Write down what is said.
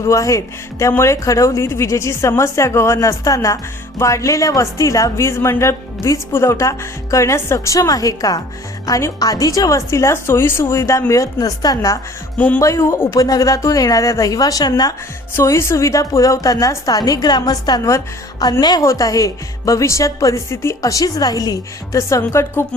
आहेत. त्यामुळे खडवलीत विजेची समस्या गहन असताना वाढलेल्या वस्तीला वीज मंडळ वीज पुरवठा करण्यास सक्षम आहे का? आणि आधीच्या वस्तीला सोयीसुविधा मिळत नसताना मुंबई व उपनगरातून येणाऱ्या रहिवाशांना सोयीसुविधा पुरवताना स्थानिक ग्रामस्थांवर अन्याय होत आहे. भविष्यात परिस्थिती अशीच राहिली तर संकट खूप.